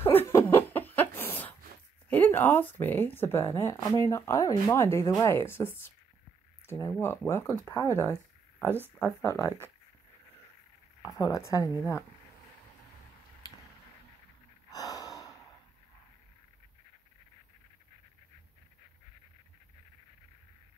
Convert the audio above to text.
He didn't ask me to burn it. I mean, I don't really mind either way. It's just, you know what? Welcome to paradise. I felt like telling you that.